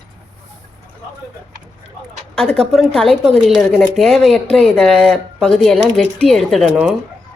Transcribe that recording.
அதுக்கப்புறம் தலைப்பகுதியில் இருக்கிற தேவையற்ற இதை பகுதியெல்லாம் வெட்டி எடுத்துடணும்.